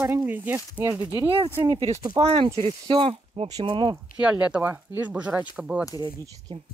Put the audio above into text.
Парень везде. Между деревцами, переступаем через все. В общем, ему фиолетово, лишь бы жрачка была периодически.